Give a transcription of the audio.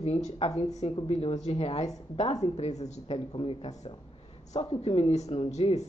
20 a 25 bilhões de reais das empresas de telecomunicação. Só que o que o ministro não diz